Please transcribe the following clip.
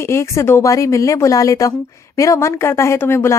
एक से दो बारी मिलने बुला लेता हूँ। मेरा मन करता है तुम्हें बुला।